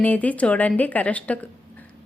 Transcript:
అనేది చూడండి కరెక్ట్.